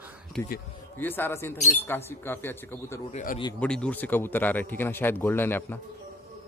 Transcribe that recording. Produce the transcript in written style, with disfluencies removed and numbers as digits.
ठीक है। ये सारा सीन था। काफ़ी काफ़ी अच्छे कबूतर उड़ रहे हैं और एक बड़ी दूर से कबूतर आ रहा है, ठीक है ना, शायद गोल्डन है अपना।